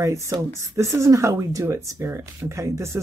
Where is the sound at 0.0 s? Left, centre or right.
Right.